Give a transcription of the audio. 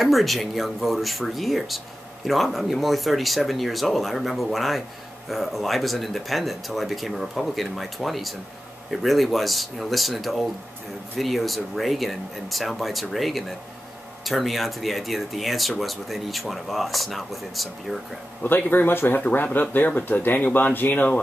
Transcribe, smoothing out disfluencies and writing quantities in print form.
Hemorrhaging young voters for years. You know, I'm only 37 years old. I remember when I was an independent until I became a Republican in my 20s, and it really was, you know, listening to old videos of Reagan and sound bites of Reagan that turned me on to the idea that the answer was within each one of us, not within some bureaucrat. Well, thank you very much. We have to wrap it up there, but Daniel Bongino,